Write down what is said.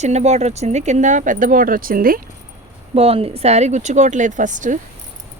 చిన్న బార్డర్ వచ్చింది, కింద పెద్ద బార్డర్ వచ్చింది. బాగుంది శారీ, గుచ్చుకోవట్లేదు ఫస్ట్.